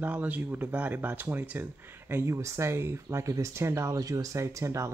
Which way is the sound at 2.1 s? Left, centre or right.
Right.